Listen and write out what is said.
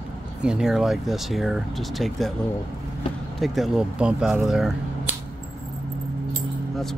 In here like this here, just take that little bump out of there. That's